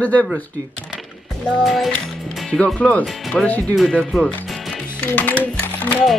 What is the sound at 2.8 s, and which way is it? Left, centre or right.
Speech, left.